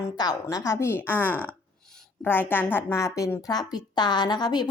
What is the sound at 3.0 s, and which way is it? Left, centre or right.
A woman's voice, left.